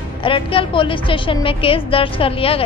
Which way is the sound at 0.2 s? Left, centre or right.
Centre.